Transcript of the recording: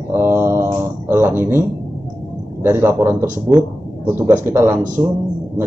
Elang ini. Dari laporan tersebut, petugas kita langsung.